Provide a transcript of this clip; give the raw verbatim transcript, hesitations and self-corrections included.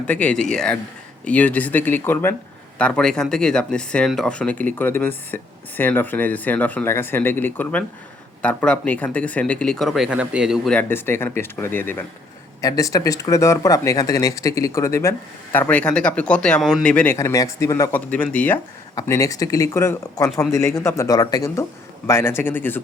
থেকে এই যে অ্যাড ইউএসডিসিতে ক্লিক করবেন। তারপর এখান থেকে এই যে আপনি সেন্ড অপশনে ক্লিক করে দেবেন। সেন্ড অপশনে, এই যে সেন্ড অপশন লেখা, সেন্ডে ক্লিক করবেন। তারপর আপনি এখান থেকে সেন্ডে ক্লিক করার পর এখানে আপনি এই যে উপরে অ্যাড্রেসটা এখানে পেস্ট করে দিয়ে দেবেন। অ্যাড্রেসটা পেস্ট করে দেওয়ার পর আপনি এখান থেকে নেক্সটে ক্লিক করে দেবেন। তারপর এখান থেকে আপনি কত অ্যামাউন্ট নেবেন, এখানে ম্যাক্স দিবেন না কত দিবেন, দিয়া আপনি নেক্সটে ক্লিক করে কনফার্ম দিলেই কিন্তু আপনার ডলারটা কিন্তু বাইন্যান্সে কিন্তু কিছু।